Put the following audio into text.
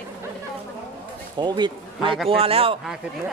โควิดไม่กลัวแล้ว 50 เมตร.